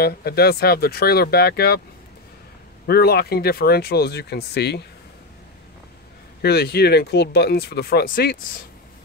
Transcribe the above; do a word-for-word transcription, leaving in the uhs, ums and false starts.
It does have the trailer backup, rear locking differential, as you can see. Here are the heated and cooled buttons for the front seats.